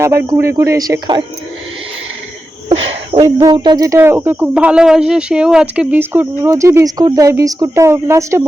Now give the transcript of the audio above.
আবার ঘুরে ঘুরে এসে খায়। ওই বউটা যেটা ওকে খুব ভালোবাসে, সেও আজকে বিস্কুট, রোজই বিস্কুট দেয়, বিস্কুটটা লাস্টে।